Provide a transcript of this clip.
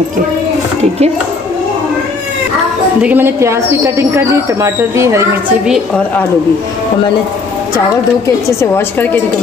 ठीक है। देखिए मैंने प्याज भी कटिंग कर ली, टमाटर भी, हरी मिर्ची भी और आलू भी, और मैंने चावल धो के अच्छे से वॉश करके इनको।